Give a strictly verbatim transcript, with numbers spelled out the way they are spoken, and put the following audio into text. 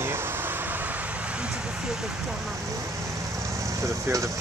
Into the field of Kermario. To the field of.